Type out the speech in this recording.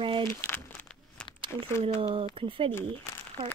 Red, like a little confetti heart.